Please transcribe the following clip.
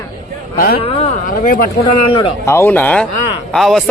60 పట్టుకుంటాను అన్నాడు. అవునా? వస్తా.